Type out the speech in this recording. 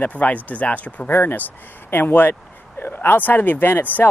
That provides disaster preparedness. And what, outside of the event itself,